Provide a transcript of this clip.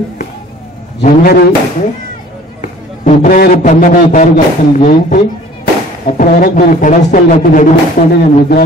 జనవరి ఫిబ్రవరి 19వ తారీఖు అతని జయంతి. అప్పటి వరకు మీరు పడస్తలు కట్టి రెడీ పెట్టుకోండి. నేను విగ్రహాలు.